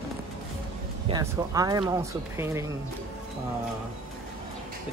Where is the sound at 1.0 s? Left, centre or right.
Centre.